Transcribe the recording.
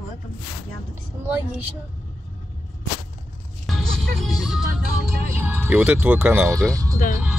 В этом Яндексе. Логично. И вот это твой канал, да? Да.